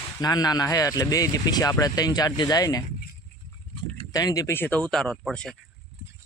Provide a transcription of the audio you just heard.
નાના નાના હે, એટલે 2 દી પછી આપણે 3-4 દી જાય ને, 3 દી પછી તો ઉતારવો જ પડશે.